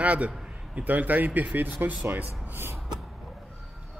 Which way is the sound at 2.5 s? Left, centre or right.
Right.